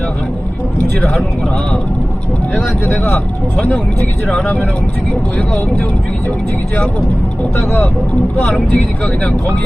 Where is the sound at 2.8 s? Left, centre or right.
Left.